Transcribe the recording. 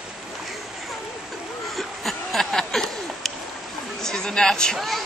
She's a natural.